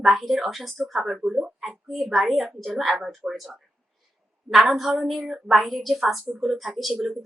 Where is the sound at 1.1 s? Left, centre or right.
Centre.